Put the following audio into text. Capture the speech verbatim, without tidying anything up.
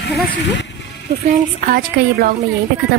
है ना शिवू? तो फ्रेंड्स आज का ये ब्लॉग मैं यहीं पे ख़त्म।